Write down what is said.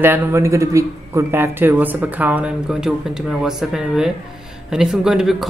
Then when you're going to be go back to your WhatsApp account, I'm going to open to my WhatsApp anyway. And if I'm going to be